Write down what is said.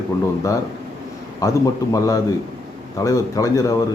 கொண்டு வந்தார். அது மட்டுமல்லாது தலைவர் கலைஞர் அவர்கள்.